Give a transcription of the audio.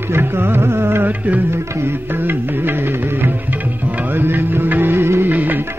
කාට හැකිද මේ ආලෙ නොවී.